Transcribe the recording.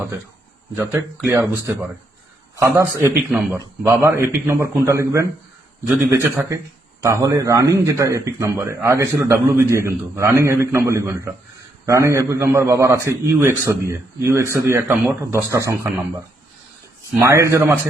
হাতের, যাতে ক্লিয়ার বুঝতে পারে। ফাদার্স এপিক নম্বর, বাবার এপিক নম্বর কোনটা লিখবেন? যদি বেঁচে থাকে তাহলে রানিং যেটা এপিক নম্বরে, আগে ছিল WB দিয়ে, কিন্তু রানিং এপিক নম্বর লিখবেন। এটা রানিং এপিক নম্বর বাবার আছে UXO দিয়ে, UXO দিয়ে একটা মোট 10টা সংখ্যার নাম্বার। মায়ের যেরকম আছে।